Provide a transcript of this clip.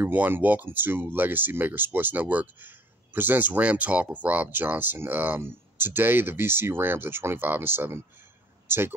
Everyone, welcome to Legacy Maker Sports Network presents Ram Talk with Rob Johnson. Today, the VC Rams at 25-7 take